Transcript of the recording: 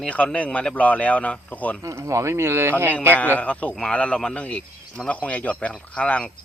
นี่เขานึ่งมาเรียบร้อยแล้วเนาะทุกคน หัวไม่มีเลย เขานึ่งมา แห้งแก๊กเลย เขาสุกมาแล้วเรามานึ่งอีก มันก็คงจะหยดไปข้างล่าง